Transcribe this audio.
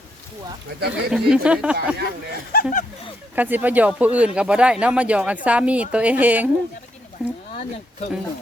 ไปตั้งเฮ็ดที่ไปเฮ็ดป่าย่างเนี่ย คันสิไปหยอกผู้อื่นก็บ่ได้เนาะมาหยอกอันสามีตัวเอง ยังครึ่งหม้อ